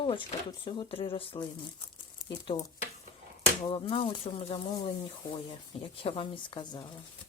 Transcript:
Тут всього три рослини. І то головна у цьому замовленні хоя, як я вам і сказала.